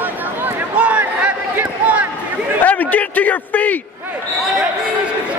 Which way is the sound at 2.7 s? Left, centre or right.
Left.